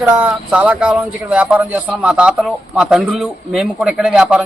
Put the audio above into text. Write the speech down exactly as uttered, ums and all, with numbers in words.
ఇక్కడ చాలా కాలం నుంచి ఇక్కడ వ్యాపారం చేస్తున్నాం. మా తాతలు, మా తండ్రులు, మేము కూడా ఇక్కడే వ్యాపారం.